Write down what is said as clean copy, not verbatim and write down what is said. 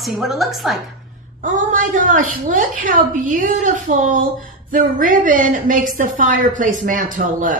See what it looks like. Oh my gosh, look how beautiful the ribbon makes the fireplace mantle look.